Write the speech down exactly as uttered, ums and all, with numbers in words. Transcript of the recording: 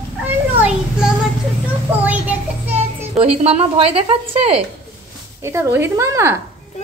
রোহিত মামা ছোট ভয় দেখাচ্ছে। রোহিত মামা ভয় দেখাচ্ছে? এটা রোহিত মামা?